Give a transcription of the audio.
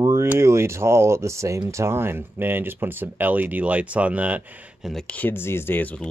Really tall at the same time. Man, just putting some LED lights on that, and the kids these days would